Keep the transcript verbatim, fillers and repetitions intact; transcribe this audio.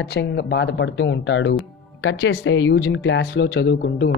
చెంగ్ బాధపడుతూ ఉంటాడు. కట్ చేస్తే యూజిన్ క్లాస్లో చదువుకుంటూ.